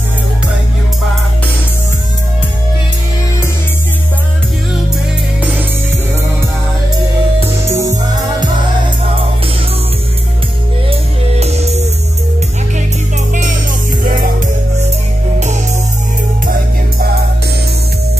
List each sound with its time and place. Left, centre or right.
7.6 s music: centre
10.9 s music: right
13.3 s music: right